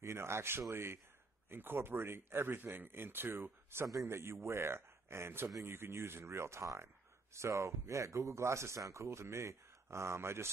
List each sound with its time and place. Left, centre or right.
0.0 s speech: right
1.5 s speech: right
3.7 s a man's voice: right